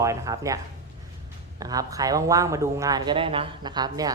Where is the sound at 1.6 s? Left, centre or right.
Centre.